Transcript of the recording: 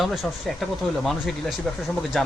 তাহলে সবশেষে একটা কথা হলো, মানুষের ডিলারশিপ ব্যবসা সম্পর্কে জানা।